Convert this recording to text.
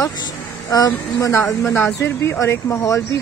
बख्श मनाजिर भी और एक माहौल भी।